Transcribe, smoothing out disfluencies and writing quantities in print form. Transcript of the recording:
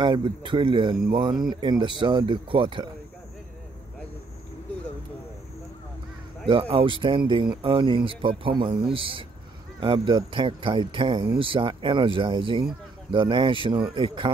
12 trillion won in the third quarter. The outstanding earnings performance of the tech titans are energizing the national economy.